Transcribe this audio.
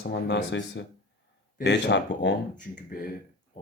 Samandağ sayısı. B çarpı 10. Çünkü B.